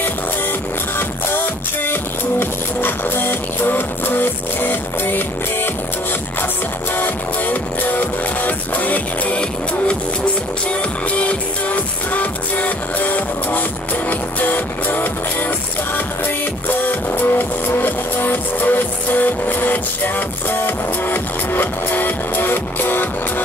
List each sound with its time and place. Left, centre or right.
0.9 s music: left
7.0 s music: left
11.1 s music: left
16.6 s music: left